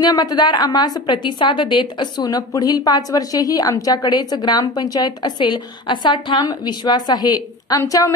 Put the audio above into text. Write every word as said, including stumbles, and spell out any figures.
मतदार आम्हास प्रतिसाद देत असून पुढील पाच वर्षेही आमच्याकडेच ग्रामपंचायत असेल असा ठाम विश्वास आहे. आमच्या.